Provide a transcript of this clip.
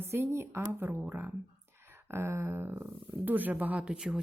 Магазині Аврора. Дуже багато чого.